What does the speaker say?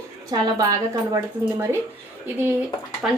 చాలా బాగా కనబడుతుంది. మరి ఇది.